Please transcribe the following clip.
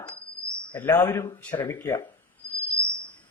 എല്ലാവരും ശ്രമിക്കുക.